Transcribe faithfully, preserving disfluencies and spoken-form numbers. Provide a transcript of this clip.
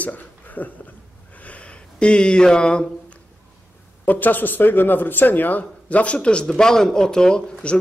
I od czasu swojego nawrócenia zawsze też dbałem o to, żeby